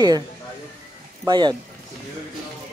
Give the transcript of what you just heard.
Here. Bayad.